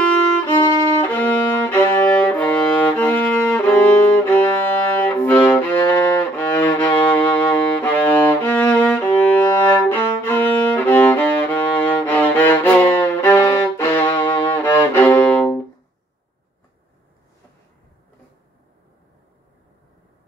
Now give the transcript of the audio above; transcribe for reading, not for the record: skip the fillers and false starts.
(no speech)